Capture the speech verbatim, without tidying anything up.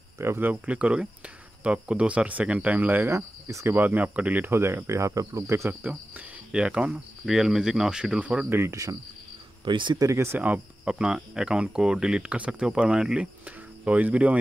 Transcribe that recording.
तो आप जब क्लिक करोगे तो आपको दो चार सेकेंड टाइम लगेगा, इसके बाद में आपका डिलीट हो जाएगा। तो यहाँ पे आप लोग देख सकते हो ये account real music now schedule for deletion. तो इसी तरीके से आप अपना अकाउंट को डिलीट कर सकते हो परमानेंटली। तो इस वीडियो में।